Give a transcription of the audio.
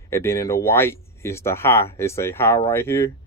And then in the white, it's the high. It's a high right here.